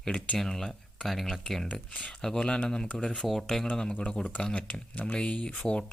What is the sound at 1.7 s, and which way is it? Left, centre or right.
Speech, left.